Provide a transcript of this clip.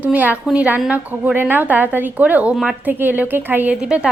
তুমি এখনই রান্না করে নাও তাড়াতাড়ি করে, ও মাঠ থেকে এলে ওকে খাইয়ে দিবে।